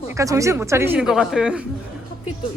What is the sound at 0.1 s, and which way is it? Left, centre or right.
Speech, centre.